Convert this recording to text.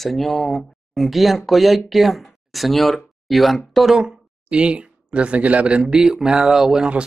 Enseñó un guía en Coyhaique, el señor Iván Toro, y desde que la aprendí me ha dado buenos resultados.